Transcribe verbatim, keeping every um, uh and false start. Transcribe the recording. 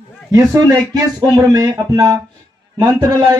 यीशु ने किस उम्र में अपना मंत्रालय?